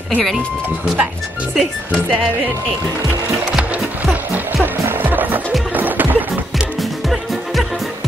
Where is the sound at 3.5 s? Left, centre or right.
Centre.